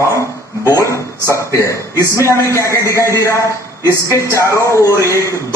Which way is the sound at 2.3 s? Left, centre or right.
Left.